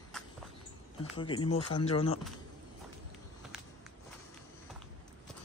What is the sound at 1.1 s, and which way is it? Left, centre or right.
Speech, centre.